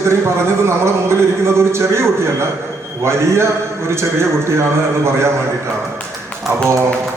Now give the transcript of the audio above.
ഇത്രയും പറഞ്ഞത് നമ്മുടെ മുമ്പിൽ ഇരിക്കുന്നത് ഒരു ചെറിയ കുട്ടിയല്ല, വലിയ ഒരു ചെറിയ കുട്ടിയാണ് എന്ന് പറയാൻ വേണ്ടിയിട്ടാണ്. അപ്പോ.